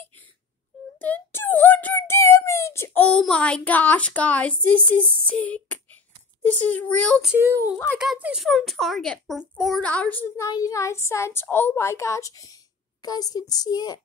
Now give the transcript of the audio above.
200 damage! Oh my gosh, guys, this is sick. This is real too. I got this from Target for $4.99. Oh my gosh. You guys can see it.